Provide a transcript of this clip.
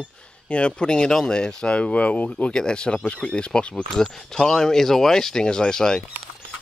You know, putting it on there. So we'll get that set up as quickly as possible because the time is a wasting, as they say.